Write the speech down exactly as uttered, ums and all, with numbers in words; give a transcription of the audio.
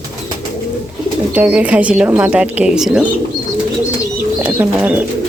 একটু আগে খাইছিল, মাথা আটকে গেছিলো, এখন আর।